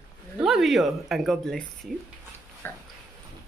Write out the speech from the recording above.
Love you and God bless you.